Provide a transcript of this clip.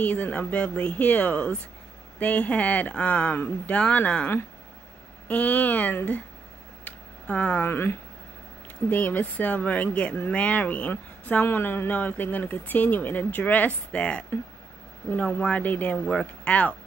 Season of Beverly Hills, they had Donna and David Silver get married. So I want to know if they're going to continue and address that, you know, why they didn't work out.